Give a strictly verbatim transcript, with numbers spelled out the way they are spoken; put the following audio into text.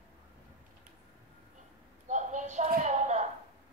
No, non c'aveva una.